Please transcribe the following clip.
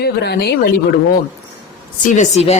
சிவபிரானை வழிபடுவோம். Shiva Shiva.